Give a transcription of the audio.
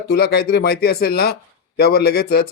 तुला काहीतरी माहिती असेल ना? त्यावर लगेचच.